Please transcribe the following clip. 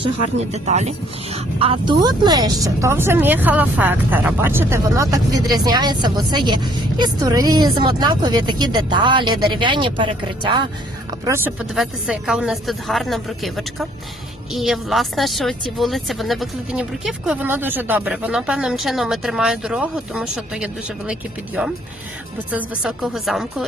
Гарні деталі. А тут нижче, то вже Міхала Фектора. Бачите, воно так відрізняється, бо це є історизм, однакові такі деталі, дерев'яні перекриття. А прошу подивитися, яка у нас тут гарна бруківочка. І, власне, що ці вулиці, вони викладені бруківкою, воно дуже добре. Воно певним чином і тримає дорогу, тому що то є дуже великий підйом, бо це з високого замку.